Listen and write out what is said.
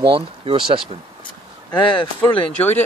One, your assessment. Thoroughly enjoyed it.